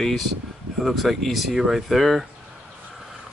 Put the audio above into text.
It looks like ECU right there.